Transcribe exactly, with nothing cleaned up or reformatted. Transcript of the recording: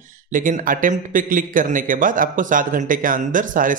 लेकिन अटेम्प्ट पे क्लिक करने के बाद आपको सात घंटे के अंदर सारे।